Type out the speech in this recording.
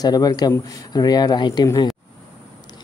Server का rare item है।